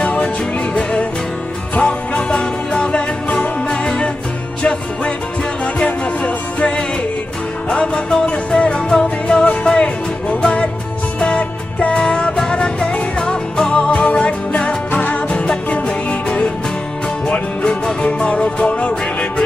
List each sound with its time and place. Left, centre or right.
0.0 s music: left
1.8 s music: left
5.8 s music: left
7.7 s music: centre